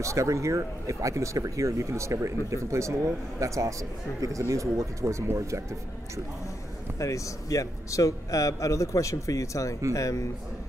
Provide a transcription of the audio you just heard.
Discovering here, if I can discover it here and you can discover it in a different place in the world, that's awesome, because it means we're working towards a more objective truth. That is, yeah. So another question for you, Ty.